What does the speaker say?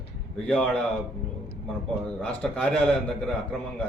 విజయవాడ మన రాష్ట్ర కార్యాలయం దగ్గర అక్రమంగా.